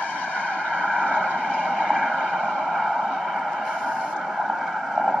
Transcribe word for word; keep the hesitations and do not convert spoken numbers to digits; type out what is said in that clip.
(no speech)